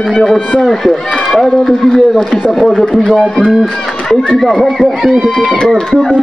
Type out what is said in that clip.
Numéro 5, Alain de Guillet, donc qui s'approche de plus en plus et qui va remporter cette épreuve debout.